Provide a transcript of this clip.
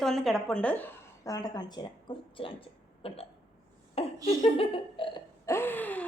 വന്ന് കിടപ്പുണ്ട്. അതുകൊണ്ട് കാണിച്ചു തരാം, കുറച്ച് കാണിച്ചു കണ്ടോ.